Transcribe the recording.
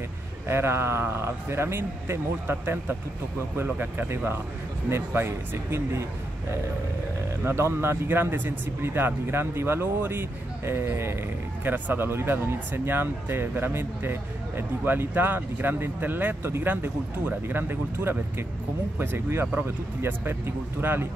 Era veramente molto attenta a tutto quello che accadeva nel paese, quindi una donna di grande sensibilità, di grandi valori, che era stata, lo ripeto, un'insegnante veramente di qualità, di grande intelletto, di grande cultura perché comunque seguiva proprio tutti gli aspetti culturali.